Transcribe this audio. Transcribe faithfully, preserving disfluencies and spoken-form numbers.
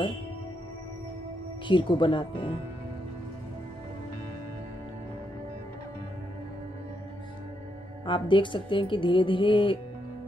खीर को बनाते हैं। आप देख सकते हैं कि धीरे धीरे।